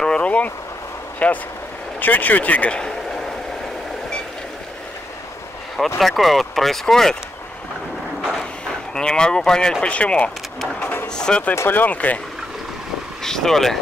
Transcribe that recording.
Первый рулон. Сейчас чуть-чуть, Игорь. Вот такое вот происходит. Не могу понять почему. С этой пленкой, что ли.